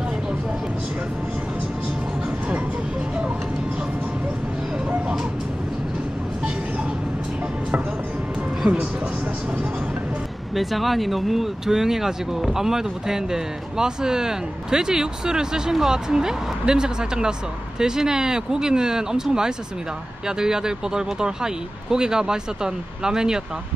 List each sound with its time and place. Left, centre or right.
8.6 s speech: right
10.5 s speech: centre
20.2 s speech: centre